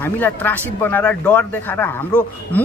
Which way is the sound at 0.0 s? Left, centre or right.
Centre.